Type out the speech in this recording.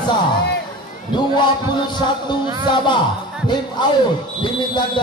21 sama, tim out diminta.